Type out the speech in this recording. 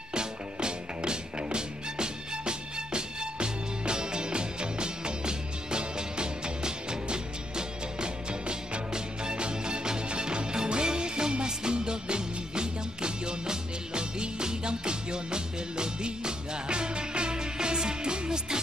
Tú eres lo más lindo de mi vida, aunque yo no te lo diga, aunque yo no te lo diga. Si tú no estás